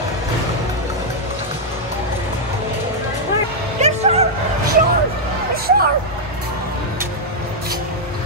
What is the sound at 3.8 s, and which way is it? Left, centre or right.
Music, centre.